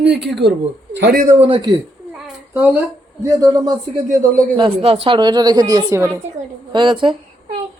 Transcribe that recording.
নিয়ে কি করবো, ছাড়িয়ে দেবো নাকি? তাহলে দিয়ে দাও, ওটা মাসিকে দিয়ে দাও, লেগে যাবে। ব্যাস দাও, ছাড়ো, এটা রেখে দিয়েছি এবারে, হয়ে গেছে।